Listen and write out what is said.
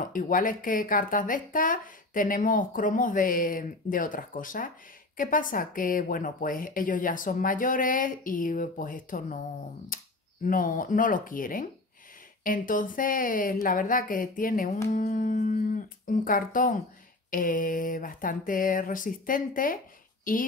Igual es que cartas de estas tenemos cromos de otras cosas. ¿Qué pasa? Que bueno, pues ellos ya son mayores y pues esto no lo quieren. Entonces, la verdad que tiene un cartón bastante resistente y